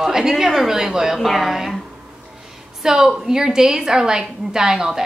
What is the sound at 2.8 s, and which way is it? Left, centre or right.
A woman's voice, centre.